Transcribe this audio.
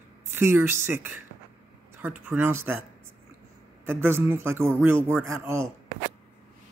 Pfirsich. It's hard to pronounce that. That doesn't look like a real word at all.